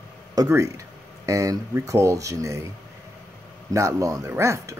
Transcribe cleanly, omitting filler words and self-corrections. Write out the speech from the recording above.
agreed and recalled Genet not long thereafter.